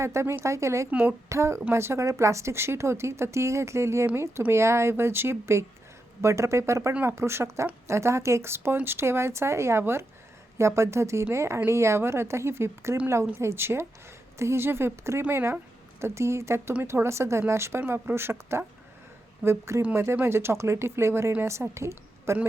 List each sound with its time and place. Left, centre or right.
0.0 s a woman's voice: right
0.9 s a woman's voice: centre
1.3 s a woman's voice: right